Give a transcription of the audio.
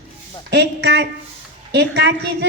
एकाचीच.